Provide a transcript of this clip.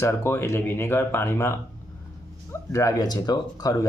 સરકો એટલે વિનેગર પાણીમાં દ્રાવ્ય છે, તો ખરું.